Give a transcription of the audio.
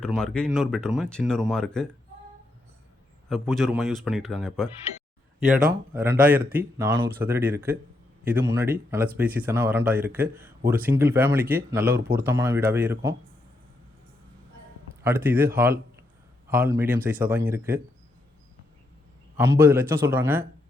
பெட்ரூமாக இருக்குது. இன்னொரு பெட்ரூமு சின்ன ரூமாக இருக்குது. அது பூஜை ரூமாக யூஸ் பண்ணிகிட்டு இருக்காங்க இப்போ. இடம் 2400 சதுரடி இருக்குது. இது முன்னாடி நல்ல ஸ்பேசிஸான வராண்டா இருக்குது. ஒரு சிங்கிள் ஃபேமிலிக்கு நல்ல ஒரு பொருத்தமான வீடாகவே இருக்கும். அடுத்து இது hall. Hall medium சைஸாக தான் இருக்குது. 50 லட்சம் சொல்கிறாங்க.